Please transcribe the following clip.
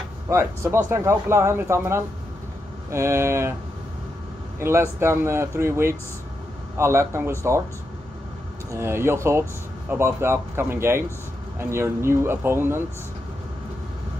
Right, Sebastian Kauppila, Henri Tamminen. In less than 3 weeks, Allettan will start. Your thoughts about the upcoming games and your new opponents?